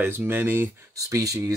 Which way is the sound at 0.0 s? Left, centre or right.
Right.